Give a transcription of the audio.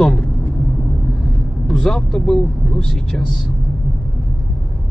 УзАвто был, но сейчас.